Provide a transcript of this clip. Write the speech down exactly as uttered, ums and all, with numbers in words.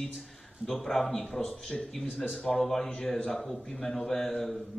Dopravní prostředky. My jsme schvalovali, že zakoupíme nové.